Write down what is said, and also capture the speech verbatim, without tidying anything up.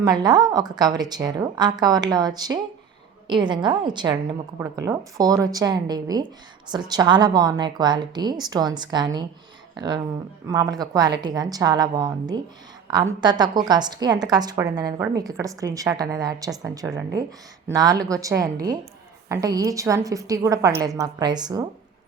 మళ్ళా ఒక కవర్ ఇచ్చారు. ఆ కవర్లో వచ్చి ఈ విధంగా ఇచ్చాడండి ముక్కు పుడకలు. ఫోర్ వచ్చాయండి ఇవి. అసలు చాలా బాగున్నాయి క్వాలిటీ, స్టోన్స్ కానీ మామూలుగా క్వాలిటీ కానీ చాలా బాగుంది. అంత తక్కువ కాస్ట్కి ఎంత కాస్ట్ పడింది అనేది కూడా మీకు ఇక్కడ స్క్రీన్ షాట్ అనేది యాడ్ చేస్తాను చూడండి. నాలుగు వచ్చాయండి. అంటే each one fifty కూడా పడలేదు మాకు ప్రైసు.